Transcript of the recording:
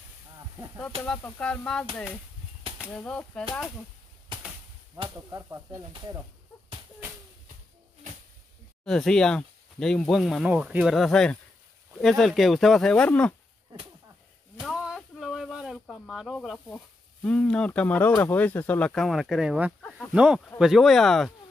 No te va a tocar más de dos pedazos. Va a tocar pastel entero. Entonces sí, ya hay un buen manojo aquí, ¿verdad, Zaira? ¿Es el que usted va a llevar, no? No, eso lo va a llevar el camarógrafo. No, el camarógrafo ese, solo la cámara quiere llevar. No, pues yo voy a...